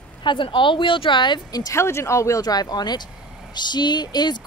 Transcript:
Has an all-wheel drive, intelligent all-wheel drive on it. She is